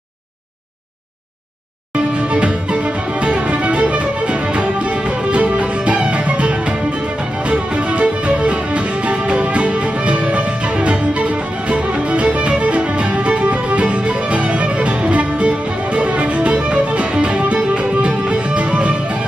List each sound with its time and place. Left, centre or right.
2.0 s music: right